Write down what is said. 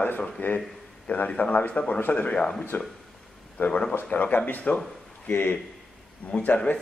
De esos que analizaban la vista, pues no se desviaba mucho. Entonces, bueno, pues claro que han visto que muchas veces.